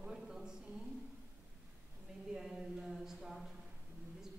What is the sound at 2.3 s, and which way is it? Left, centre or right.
Speech, centre.